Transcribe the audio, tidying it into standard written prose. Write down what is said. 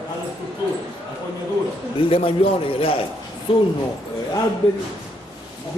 Alle strutture, alla fognatura. Le magnole sunnu alberi.